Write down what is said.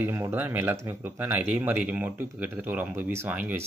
Remote தான் நம்ம எல்லாத்துக்குமே கொடுப்பேன். நான் இதே மாதிரி ரிமோட்டு இப்போ கிட்டத்தட்ட ஒரு 50 பீஸ் வாங்கி வச்சு.